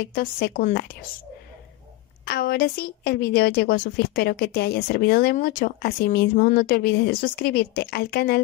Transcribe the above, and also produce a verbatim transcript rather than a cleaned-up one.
Efectos secundarios. Ahora sí, el video llegó a su fin, espero que te haya servido de mucho. Asimismo, no te olvides de suscribirte al canal.